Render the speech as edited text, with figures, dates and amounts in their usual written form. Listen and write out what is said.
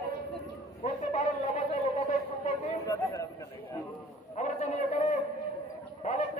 করতে পারেন লাবাজার একাদশ ফুটবল টিম। আমরা জানি এখানে ভালো।